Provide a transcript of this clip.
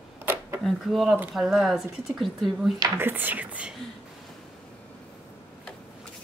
그거라도 발라야지 큐티클이 덜 보이는. 그치, 그치.